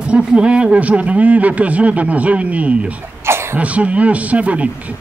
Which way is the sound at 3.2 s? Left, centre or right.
Right.